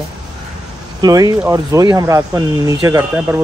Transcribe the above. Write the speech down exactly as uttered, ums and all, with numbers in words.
Chloe और जोई हम रात को नीचे करते हैं, पर वो।